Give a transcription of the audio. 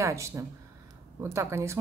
Вот так они смотрятся.